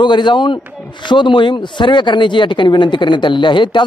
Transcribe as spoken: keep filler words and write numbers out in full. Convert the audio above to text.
घरोघरी जाऊन शोध मोहीम सर्वे करण्याची या ठिकाणी विनंती करण्यात आलेली आहे. त्या.